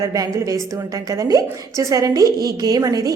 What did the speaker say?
Bangle వేస్తూ ఉంటాం కదండి. చూసారండి, ఈ గేమ్ అనేది.